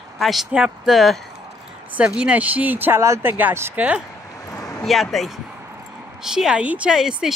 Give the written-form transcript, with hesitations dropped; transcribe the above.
Așteaptă să vină și cealaltă gașcă. Iată-i. Și aici este.